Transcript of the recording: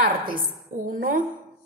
Partes. 1,